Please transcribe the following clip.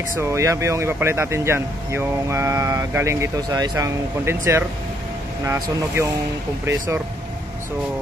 So yan po yung ipapalit natin dyan, yung galing dito sa isang condenser na sunog yung compressor. So